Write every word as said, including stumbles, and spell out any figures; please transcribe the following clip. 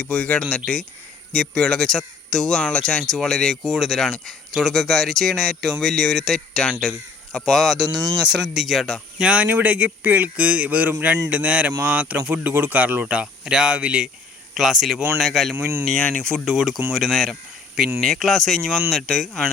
പോയി കിടന്നിട്ട് ഗപ്പികളൊക്കെ ചത്തു പോകാനുള്ള ചാൻസ് വളരെ കൂടുതലാണ്. തുടക്കക്കാർ ചെയ്യണ ഏറ്റവും വലിയൊരു തെറ്റാണിട്ടത്. അപ്പോൾ അതൊന്ന് നിങ്ങൾ ശ്രദ്ധിക്കുക കേട്ടോ. ഞാനിവിടെ ഗപ്പികൾക്ക് വെറും രണ്ട് നേരം മാത്രം ഫുഡ് കൊടുക്കാറുള്ളൂ കേട്ടോ. രാവിലെ ക്ലാസ്സിൽ പോണേക്കാളും മുന്നേ ഞാൻ ഫുഡ് കൊടുക്കും ഒരു നേരം. പിന്നെ ക്ലാസ് കഴിഞ്ഞ് വന്നിട്ട് ആണ്.